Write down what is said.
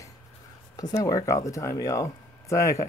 Because I work all the time, y'all. So, okay.